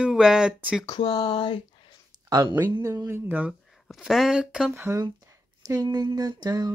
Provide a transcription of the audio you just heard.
Where to cry. A ring a ringo, a fair come home, singing a down.